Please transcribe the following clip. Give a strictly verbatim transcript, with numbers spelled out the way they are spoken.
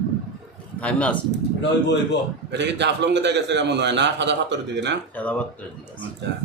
থাইমা আছে। এটা হইব হইব। এটা কি জাফলং গেছে কেমন হয় না সাদা পাথরের দিকে না? সাদা পাথরের দিকে আছে। আচ্ছা।